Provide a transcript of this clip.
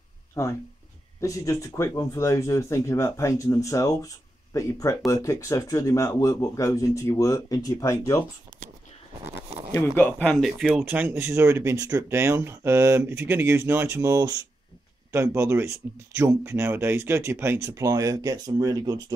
Hi, this is just a quick one for those who are thinking about painting themselves, bit your prep work, etc., the amount of work what goes into your work, into your paint jobs. Here we've got a Pandit fuel tank. This has already been stripped down. If you're going to use Nitomorse, don't bother, it's junk nowadays. Go to your paint supplier, get some really good stuff.